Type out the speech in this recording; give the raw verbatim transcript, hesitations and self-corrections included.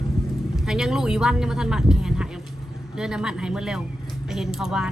ทางยังลูกอีวันยังมาทันมัดแขนหาย เลือนน้ำมันให้หมดแล้วไปเห็นเขาวาน